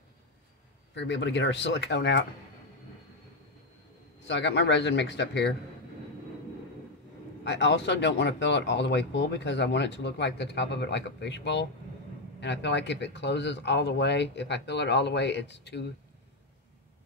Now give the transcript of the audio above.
We're going to be able to get our silicone out. So I got my resin mixed up here. I also don't want to fill it all the way full because I want it to look like the top of it like a fishbowl. And I feel like if it closes all the way, if I fill it all the way, it's too